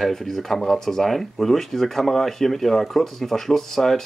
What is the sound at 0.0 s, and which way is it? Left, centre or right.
Speech, centre.